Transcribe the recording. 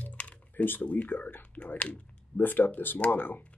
Pinch the weed guard. Now I can lift up this mono.